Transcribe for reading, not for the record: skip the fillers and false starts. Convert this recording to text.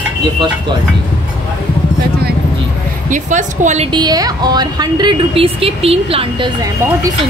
ये first quality. सच में जी, ये फर्स्ट क्वालिटी है और 100 रुपीज़ के 3 प्लांटर्स हैं। बहुत ही सुंदर।